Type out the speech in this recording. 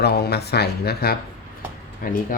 รองมาใส่นะครับ อันนี้ก็